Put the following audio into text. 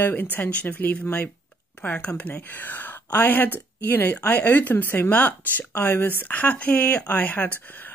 Intention of leaving my prior company. I had, you know, I owed them so much. I was happy. I had